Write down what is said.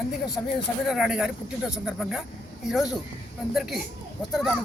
నందిగం సమీరా రాణి గారి పుట్టినరోజు సందర్భంగా ఈరోజు అందరికీ వస్త్రదానం.